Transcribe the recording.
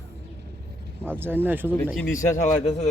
মাছ যায় না, সুযোগ নাই। কি নিশা চালাইতেছে।